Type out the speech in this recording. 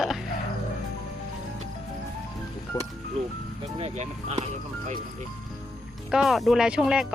ปลูกครั้งแรกยายมันตายแล้วก็มันไปของมันเอง ก็ดูแลช่วงแรก